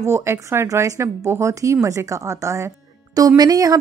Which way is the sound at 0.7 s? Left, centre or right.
Right.